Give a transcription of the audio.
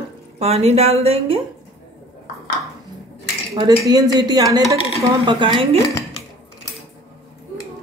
पानी डाल देंगे और ये 3 सीटी आने तक इसको हम पकाएंगे।